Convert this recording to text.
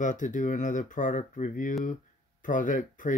About to do another product review, product.